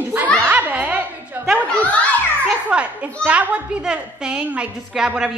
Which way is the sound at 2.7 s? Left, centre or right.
Centre.